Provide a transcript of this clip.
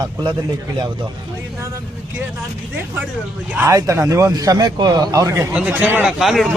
ಕುಲದಲ್ಲಿ ಕೀಳು ಯಾವುದು? ಆಯ್ತಣ್ಣ, ನೀವೊಂದು ಕ್ಷಮೆ ಅವ್ರಿಗೆ. ಒಂದು ಕ್ಷಮೆ. ಕಾಲು.